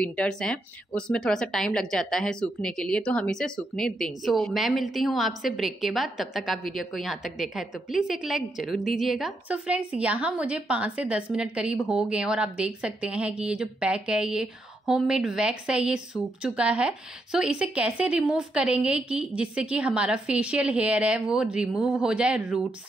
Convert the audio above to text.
Winters हैं उसमें थोड़ा सा टाइम लग जाता है सूखने के लिए, तो हम इसे सूखने देंगे। सो मैं मिलती हूँ आपसे ब्रेक के बाद, तब तक आप वीडियो को यहाँ तक देखा है तो प्लीज़ एक लाइक जरूर दीजिएगा। सो फ्रेंड्स, यहाँ मुझे 5 से 10 मिनट करीब हो गए और आप देख सकते हैं कि ये जो पैक है, ये होममेड वैक्स है, ये सूख चुका है। सो इसे कैसे रिमूव करेंगे कि जिससे कि हमारा फेशियल हेयर है वो रिमूव हो जाए रूट्स।